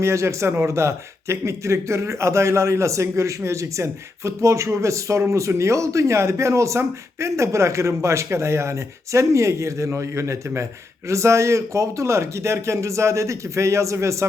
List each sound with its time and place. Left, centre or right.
0.0 s speech: right